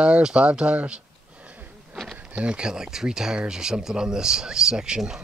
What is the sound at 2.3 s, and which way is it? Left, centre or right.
Speech, right.